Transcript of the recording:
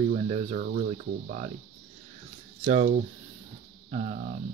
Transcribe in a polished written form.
Windows are a really cool body. So.